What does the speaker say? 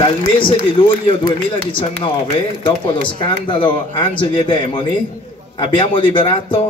Dal mese di luglio 2019, dopo lo scandalo Angeli e Demoni, abbiamo liberato